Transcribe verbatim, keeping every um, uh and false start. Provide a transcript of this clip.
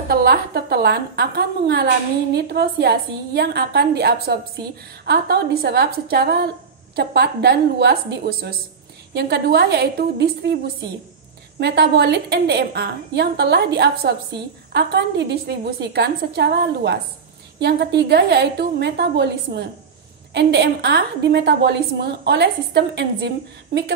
Setelah tertelan akan mengalami nitrosiasi yang akan diabsorpsi atau diserap secara cepat dan luas di usus. Yang kedua yaitu distribusi. Metabolit N D M A yang telah diabsorpsi akan didistribusikan secara luas. Yang ketiga yaitu metabolisme. N D M A dimetabolisme oleh sistem enzim mikro.